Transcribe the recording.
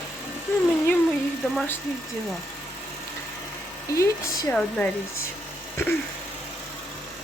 Ну, мені в моїх домашніх ділах. І ще одна річ.